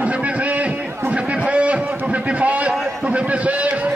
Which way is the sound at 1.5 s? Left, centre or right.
Right.